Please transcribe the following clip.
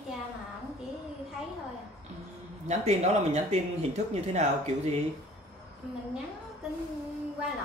Cha mà ổng chỉ thấy thôi à. Nhắn tin đó là mình nhắn tin hình thức như thế nào, kiểu gì? Mình nhắn tin qua.